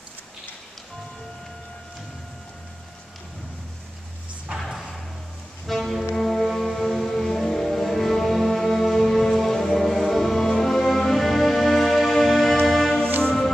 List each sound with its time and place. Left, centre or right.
5.7 s music: centre
13.2 s music: centre